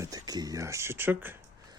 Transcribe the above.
Такий ящичок.